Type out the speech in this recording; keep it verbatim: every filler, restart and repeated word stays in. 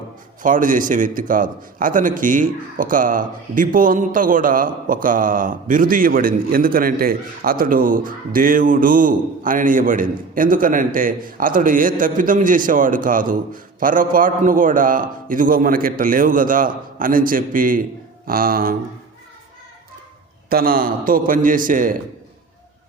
పాడు చేసే వ్యక్తి కాదు. అతనికి ఒక డిపో అంతా కూడా ఒక బిరుదు ఇవ్వబడింది. ఎందుకనంటే అతడు దేవుడు అని ఇవ్వబడింది. ఎందుకనంటే అతడు ఏ తప్పిదం చేసేవాడు కాదు. పొరపాటును కూడా ఇదిగో మనకిట్ట లేవు కదా అని చెప్పి ఆ, తనతో పనిచేసే.